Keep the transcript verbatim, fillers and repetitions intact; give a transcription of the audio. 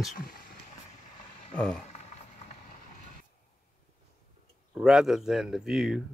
Uh, rather than the view.